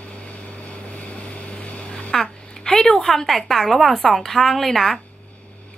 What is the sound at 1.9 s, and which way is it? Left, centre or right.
A woman's voice, centre.